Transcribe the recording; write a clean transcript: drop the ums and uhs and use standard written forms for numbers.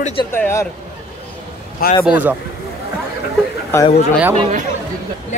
चलता है यार। Hayabusa, Hayabusa.